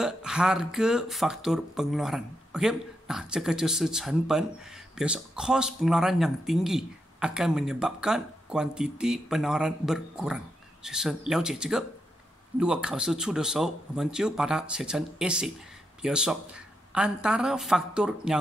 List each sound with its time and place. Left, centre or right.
0.0 s speech: centre